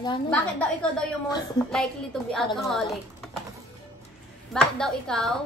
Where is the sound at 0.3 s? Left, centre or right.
Centre.